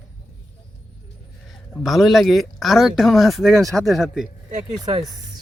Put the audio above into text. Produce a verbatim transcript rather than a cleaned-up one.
ভালোই লাগে। আরো একটা মাছ দেখেন সাথে সাথে একই সাইজ।